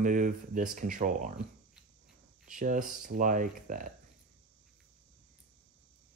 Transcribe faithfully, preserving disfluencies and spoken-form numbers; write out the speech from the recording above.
Remove this control arm, just like that.